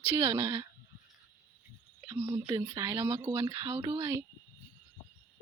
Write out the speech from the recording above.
เชือกนะคะ ละมุนตื่นสายเรามากวนเขาด้วย